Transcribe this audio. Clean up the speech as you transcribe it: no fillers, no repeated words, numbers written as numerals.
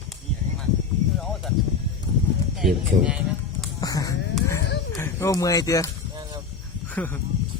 เปลี่ยนส่ง โอ้เมื่อยเตี้ย